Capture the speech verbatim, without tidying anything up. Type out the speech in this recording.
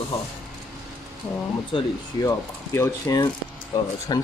号，我们这里需要把标签呃穿。